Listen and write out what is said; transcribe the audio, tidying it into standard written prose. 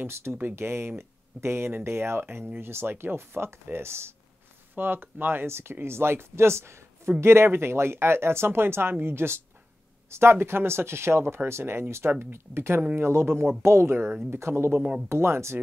Stupid game day in and day out, and you're just like, yo, fuck this. Fuck my insecurities. Like, just forget everything. Like, at some point in time, you just stop becoming such a shell of a person, and you start becoming a little bit more bolder. You become a little bit more blunt.